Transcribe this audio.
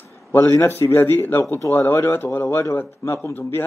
والذي نفسي بيدي لو قلتها لوجبت، ولو وجبت ما قمتم بها.